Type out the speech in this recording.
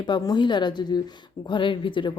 বা মহিলারা যদি ঘরের ভিতরে।